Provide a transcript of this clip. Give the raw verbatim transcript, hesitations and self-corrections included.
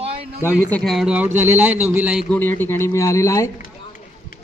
दहावीचा खेळाडू आउट झालेला आहे. नववीला एक गुण या ठिकाणी मिळालेला आहे.